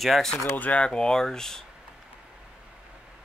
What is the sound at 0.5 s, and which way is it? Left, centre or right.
Speech, left.